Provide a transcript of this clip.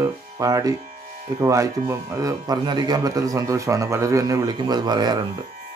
പാടി ഒക്കെ വായിക്കുമ്പം അത് പറഞ്ഞറിയിക്കാൻ പറ്റാത്ത സന്തോഷമാണ്. പലരും എന്നെ വിളിക്കുമ്പോൾ അത് പറയാറുണ്ട്.